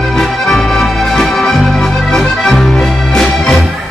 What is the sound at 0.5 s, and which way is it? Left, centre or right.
Music, centre.